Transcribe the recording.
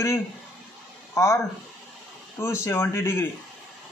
Degree or 270 degree.